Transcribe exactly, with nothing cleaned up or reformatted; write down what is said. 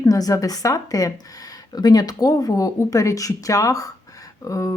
Зависати винятково у передчуттях.